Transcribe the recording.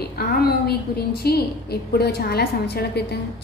ఆ మూవీ గురించి ఎప్పుడో చాలా సంవత్సరాల క్రితం.